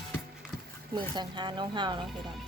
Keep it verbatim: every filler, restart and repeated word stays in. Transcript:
มือสังหารของเฮาเนาะพี่น้อง